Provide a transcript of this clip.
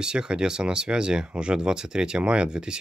Всех, Одесса на связи, уже 23 мая.